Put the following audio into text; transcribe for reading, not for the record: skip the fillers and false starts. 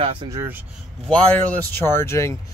Passengers, wireless charging.